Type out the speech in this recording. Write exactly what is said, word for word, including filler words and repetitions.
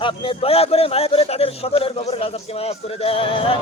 আপনি দয়া করে মায়া করে তাদের সকলের কবরের আযাবকে মাফ করে দেন।